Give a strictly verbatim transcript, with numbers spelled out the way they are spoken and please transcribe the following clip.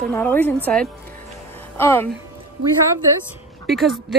They're not always inside. Um, we have this because they